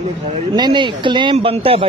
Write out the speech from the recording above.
नहीं, क्लेम बनता है भाई।